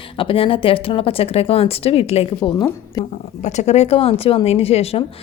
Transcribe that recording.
അപ്പോൾ ഞാൻ അത്യാവശ്യത്തിനുള്ള പച്ചക്കറിയൊക്കെ വാങ്ങിച്ചിട്ട് വീട്ടിലേക്ക് പോന്നു. പച്ചക്കറിയൊക്കെ വാങ്ങിച്ച് വന്നതിന് ശേഷം.